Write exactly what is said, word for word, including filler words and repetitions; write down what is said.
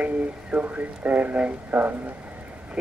Iesu Christe eleison.